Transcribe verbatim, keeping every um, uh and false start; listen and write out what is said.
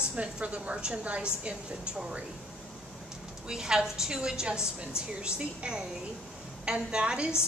For the merchandise inventory. We have two adjustments. Here's the A, and that is